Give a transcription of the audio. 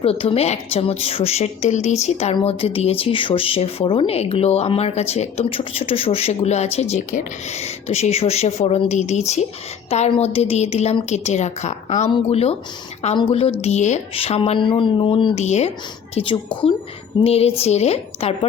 প্রথমে এক চামচ সর্ষের তেল দিয়েছি, তার মধ্যে দিয়েছি সর্ষে ফোড়ন। এগুলো আমার কাছে একদম ছোট ছোট সর্ষেগুলো আছে জেকের, তো সেই সর্ষে ফোড়ন দিয়ে দিয়েছি। তার মধ্যে দিয়ে দিলাম কেটে রাখা আমগুলো। আমগুলো দিয়ে সামান্য নুন দিয়ে কিছুক্ষণ নেড়ে চেড়ে তারপর।